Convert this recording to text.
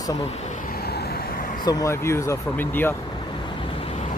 Some of my viewers are from India.